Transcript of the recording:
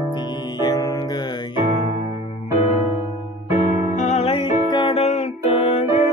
தீயங்கையும் அலைக்கடல்.